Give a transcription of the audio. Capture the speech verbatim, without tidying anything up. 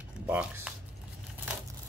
Box.